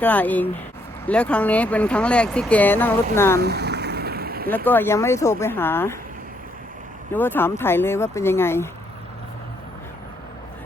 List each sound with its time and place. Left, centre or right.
0.0 s speech: centre
3.4 s vehicle: right
4.5 s speech: centre
7.1 s speech: centre